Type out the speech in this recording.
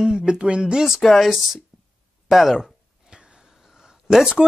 Between these guys better. Let's go